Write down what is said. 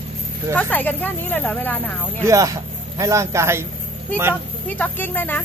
เขาใส่กันแค่นี้เลยเหรอเวลาหนาวเนี่ย เพื่อให้ร่างกาย พี่จ็อกกิ้งได้นะ